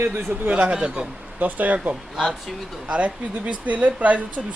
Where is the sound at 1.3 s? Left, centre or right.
Right.